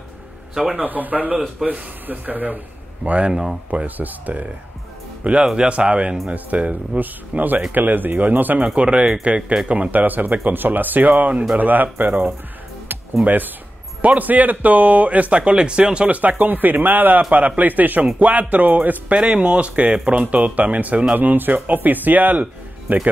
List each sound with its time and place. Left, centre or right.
0.8 s speech: right
1.6 s speech: centre
2.0 s speech: right
3.1 s speech: right
3.8 s speech: right
5.4 s speech: centre
6.3 s speech: right
8.5 s speech: right
9.7 s speech: right
13.2 s speech: right
16.2 s speech: right
19.2 s speech: right